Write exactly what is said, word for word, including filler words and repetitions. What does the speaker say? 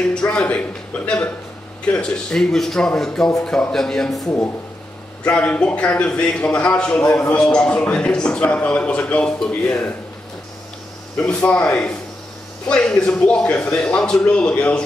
Driving, but never. Curtis. He was driving a golf cart down the M four. Driving what kind of vehicle on the hard shoulder of the M four whilst under the influence of alcohol? It was a golf buggy, yeah. Number five. Playing as a blocker for the Atlanta Roller Girls.